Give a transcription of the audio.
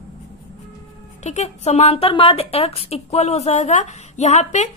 ठीक है, समांतर माध्य x equal हो जाएगा, यहाँ पे।